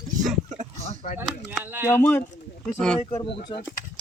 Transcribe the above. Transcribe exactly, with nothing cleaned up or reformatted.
ते अमर, हे सगळं हे कर बघू चल.